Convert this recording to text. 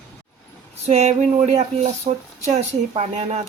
Soybean वडी आपल्याला स्वच्छ अशी पाण्यानं.